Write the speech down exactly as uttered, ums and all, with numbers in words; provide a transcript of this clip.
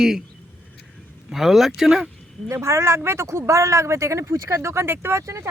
ভালো লাগছে না? ভালো লাগবে তো, খুব ভালো লাগবে তো। এখানে ফুচকার দোকান দেখতে পাচ্ছ না?